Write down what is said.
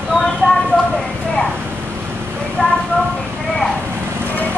No es algo que deseas, es algo que creas.